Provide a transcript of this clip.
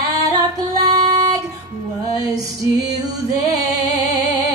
Our flag was still there.